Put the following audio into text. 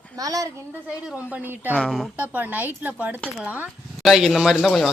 நல்லா இருக்கு. இந்த சைடு ரொம்ப நீட்டா இருக்கும். விட்டா நைட்ல படுத்துக்கலாம். இந்த மாதிரி இருந்தால் கொஞ்சம்.